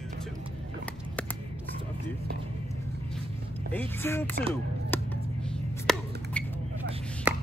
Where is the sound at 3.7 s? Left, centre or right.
Centre.